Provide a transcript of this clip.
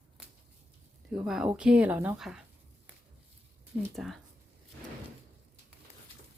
ถือว่าโอเคแล้วเนาะค่ะ นี่จ้ะ